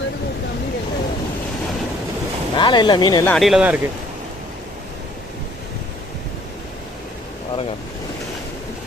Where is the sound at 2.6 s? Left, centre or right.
Centre.